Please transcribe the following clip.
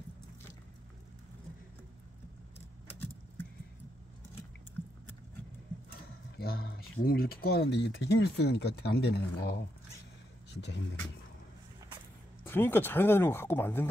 야, 몸을 이렇게 꼬았는데 이게 힘을 쓰니까 안 되네. 와, 진짜 힘드네 이거. 그러니까 자연산 이런 거 갖고 만든다.